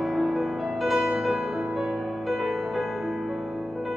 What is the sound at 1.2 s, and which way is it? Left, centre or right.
Music, centre.